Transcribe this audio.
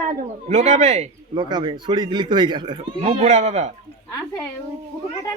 লোকাবে। লোকাবে, ছড়িয়ে দিলি তো হয়ে গেল। মুখ ঘোরা দাদা। আছে।